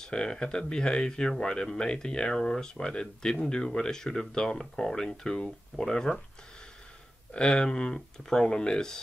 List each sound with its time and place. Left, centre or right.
0.0 s speech: centre
7.3 s speech: centre